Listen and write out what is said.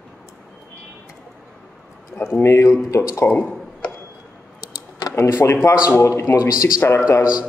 @mail.com. And for the password, it must be 6 characters